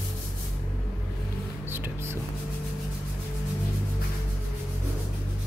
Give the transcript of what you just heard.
Steps.